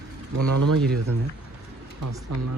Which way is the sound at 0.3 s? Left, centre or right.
Right.